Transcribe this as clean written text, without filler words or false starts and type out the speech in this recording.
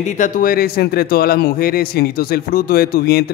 Bendita tú eres entre todas las mujeres y bendito es el fruto de tu vientre.